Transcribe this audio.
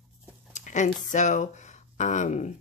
And so